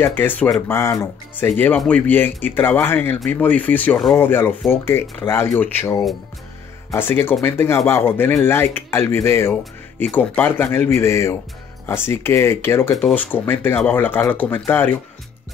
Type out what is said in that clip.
Que es su hermano, se lleva muy bien y trabaja en el mismo edificio rojo de Alofoke Radio Show. Así que comenten abajo, denle like al video y compartan el video. Así que quiero que todos comenten abajo en la caja de comentarios.